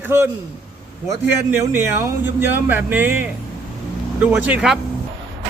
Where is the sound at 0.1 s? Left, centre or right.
Centre.